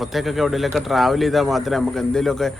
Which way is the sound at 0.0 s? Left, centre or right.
Centre.